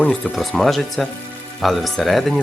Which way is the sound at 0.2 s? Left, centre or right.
Centre.